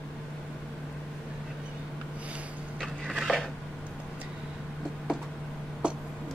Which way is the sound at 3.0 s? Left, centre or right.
Centre.